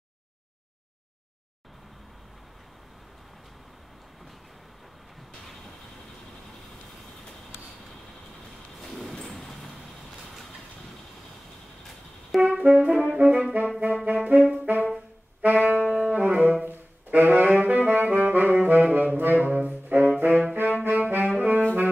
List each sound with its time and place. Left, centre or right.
9.2 s train: centre
12.3 s brass instrument: centre
12.6 s brass instrument: right
13.6 s music: right
14.0 s brass instrument: right
15.4 s music: right
17.1 s saxophone: right
19.1 s brass instrument: right
20.5 s saxophone: right
20.8 s brass instrument: right